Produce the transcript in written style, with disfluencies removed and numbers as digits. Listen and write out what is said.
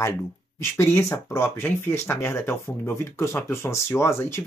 Experiência própria, já enfiei esta merda até o fundo do meu ouvido porque eu sou uma pessoa ansiosa e tive